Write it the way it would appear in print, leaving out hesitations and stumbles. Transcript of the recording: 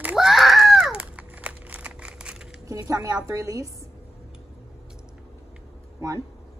Wow! Can you count me out 3 leaves? 1.